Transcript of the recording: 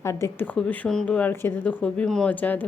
আর দেখতে খুবই সুন্দর আর খেতে তো খুবই মজা।